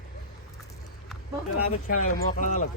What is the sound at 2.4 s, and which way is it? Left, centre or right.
Speech, left.